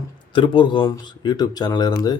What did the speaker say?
Tiruppur Holmes YouTube சேனலிருந்து.